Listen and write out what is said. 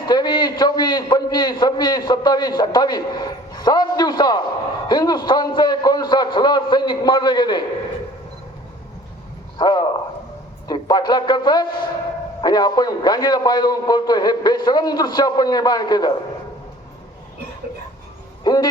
23, 24, 25, 26, 27, 28, 7 दिवसात हिंदुस्थानचे 59,000 सैनिक मारले गेले. हा, ते पाठलाग करतायत आणि आपण गांडीला पाय लावून पळतोय. हे बेशरम दृश्य आपण निर्माण केलं. हिंदी.